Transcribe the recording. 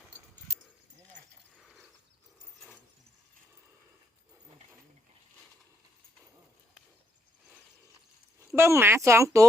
เบิ่งหมาสองตัว